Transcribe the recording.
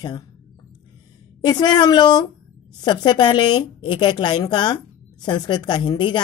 इसमें हम लोग सबसे पहले एक एक लाइन का संस्कृत का हिंदी।